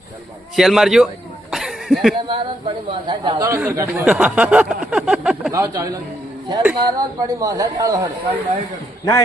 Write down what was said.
Cell મારજો. ના.